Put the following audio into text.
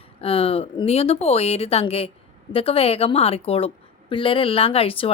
നീ ഒന്ന് പോയേര് തങ്കേ, ഇതൊക്കെ വേഗം മാറിക്കോളും. പിള്ളേരെല്ലാം കഴിച്ച്.